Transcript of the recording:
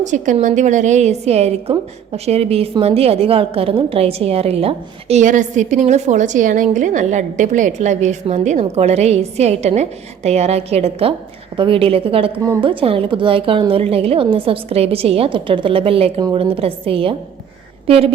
Chicken മന്തി വളരെ easy ആയിരിക്കും. പക്ഷേ ഒരു ബീഫ് മന്തി അധികം ആൾക്കാരൊന്നും ട്രൈ ചെയ്യാറില്ല. ഈ റെസിപ്പി നിങ്ങൾ ഫോളോ ചെയ്യുകയാണെങ്കിൽ നല്ല അടിപൊളിയായിട്ടുള്ള ബീഫ് മന്തി നമുക്ക് വളരെ ഈസി ആയിട്ട് തന്നെ തയ്യാറാക്കിയെടുക്കാം. അപ്പോൾ വീഡിയോയിലേക്ക് കടക്കും മുമ്പ് ചാനൽ പുതുതായി കാണുന്നവരുണ്ടെങ്കിൽ ഒന്ന് സബ്സ്ക്രൈബ് ചെയ്യുക, തൊട്ടടുത്തുള്ള ബെല്ലൈക്കൺ കൂടെ ഒന്ന് പ്രസ് ചെയ്യുക. ഈ ഒരു